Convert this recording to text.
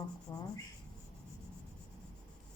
Var.